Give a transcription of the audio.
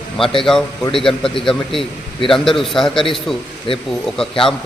మాటేగాం, కోడి గణపతి కమిటీ వీరందరూ సహకరిస్తూ రేపు ఒక క్యాంపు.